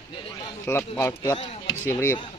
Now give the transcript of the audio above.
ក្លឹបបាល់ទាត់សៀមរាប។